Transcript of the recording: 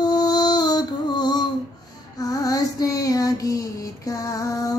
गो, हाँस्ने गीत।